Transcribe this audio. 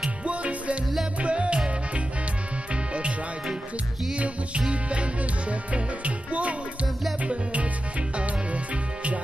Wolves and leopards are trying to kill the sheep and the shepherds. Wolves and leopards are trying.